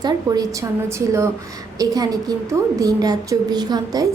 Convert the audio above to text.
পরিচ্ছন্ন ছিল। এখানে কিন্তু দিন রাত 24 ঘন্টায়।